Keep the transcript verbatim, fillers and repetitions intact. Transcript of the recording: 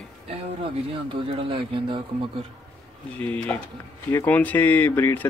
ए और रावी तो जड़ा लेके आंदा कमगर। जी, ये ये कौन सी ब्रीड से?